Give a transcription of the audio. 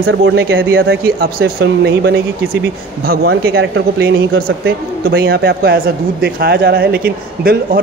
Sensor board ने कह दिया था कि अब से फिल्म नहीं बनेगी, किसी भी भगवान के कैरेक्टर को प्ले नहीं कर सकते। तो भाई यहाँ पे आपको एज अ दूत दिखाया जा रहा है, लेकिन दिल और।